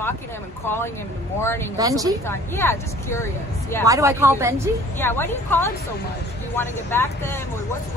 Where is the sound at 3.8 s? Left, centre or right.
Centre.